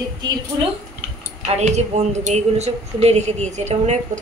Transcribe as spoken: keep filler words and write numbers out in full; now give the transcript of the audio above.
তীরগুলো আর এই যে বন্দুক, এইগুলো সব খুলে রেখে দিয়েছে। এটা মনে হয়।